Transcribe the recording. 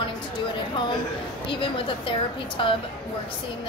Wanting to do it at home, even with a therapy tub, we're seeing